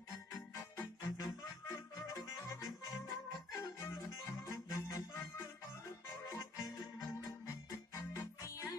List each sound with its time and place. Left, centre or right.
0.7 s music: left
3.5 s music: left
6.2 s music: left